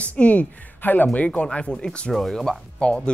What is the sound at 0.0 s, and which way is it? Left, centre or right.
Speech, left.